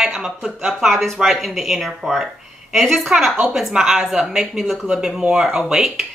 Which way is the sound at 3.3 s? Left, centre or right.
Centre.